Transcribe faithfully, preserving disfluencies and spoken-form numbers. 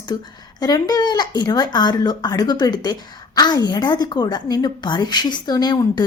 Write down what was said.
రెండు వేల ఇరవై ఆరులో అడుగు పెడితే ఆ ఏడాది కూడా నిన్ను పరీక్షిస్తూనే ఉంటుంది.